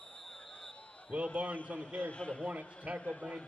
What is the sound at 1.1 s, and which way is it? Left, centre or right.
Speech, right.